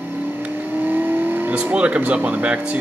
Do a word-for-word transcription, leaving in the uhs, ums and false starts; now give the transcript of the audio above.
And the spoiler comes up on the back too.